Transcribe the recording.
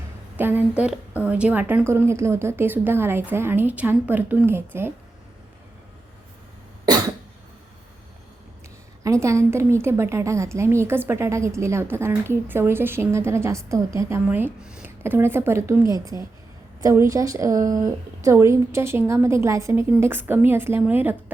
त्यानंतर जे वाटण करून घेतलं होतं ते सुद्धा घालायचं आहे आणि छान परतून घ्यायचं आहे. आणि त्यानंतर मी इथे बटाटा घातला आहे. मी एकच बटाटा घेतलेला होता, कारण की चवळीच्या शेंगा जरा जास्त होत्या, त्यामुळे त्या थोड्याशा परतून घ्यायचं आहे. चवळीच्या शेंगामध्ये ग्लायसेमिक इंडेक्स कमी असल्यामुळे रक्त